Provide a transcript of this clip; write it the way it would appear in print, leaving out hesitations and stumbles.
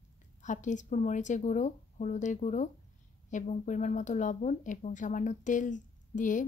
Half টি spoon মরিচের গুঁড়ো, হলুদের গুঁড়ো এবং পরিমাণ মতো লবণ এবং সামান্য তেল দিয়ে।